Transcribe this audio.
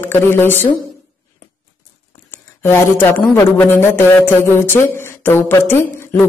કરી લઈશું. હવે આ રીતે આપણું વડું બનીને તૈયાર થઈ ગયું છે. તો ઉપરથી લુક.